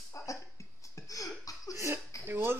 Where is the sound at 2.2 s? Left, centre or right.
Right.